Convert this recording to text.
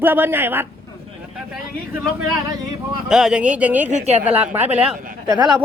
พื่อเพิ่นใหญ่วัด แต่อย่างนี้คือลบไม่ได้นะอย่างนี้เพราะว่า เอออย่างนี้คือแกะสลักไม้ไปแล้ว แต่ถ้าเรา